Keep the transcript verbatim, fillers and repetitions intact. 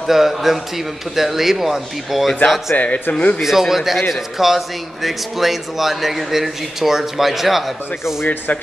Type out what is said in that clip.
The them to even put that label on people. It's out there. It's a movie. that's So what that's what's causing, that explains a lot of negative energy towards my job. It's like a weird sexual.